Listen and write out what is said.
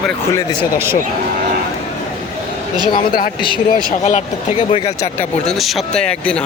খুলে দিছে দর্শক। দর্শক, আমাদের হাটটি শুরু হয় সকাল 8টা থেকে বৈকাল 4টা পর্যন্ত, সপ্তাহে একদিন।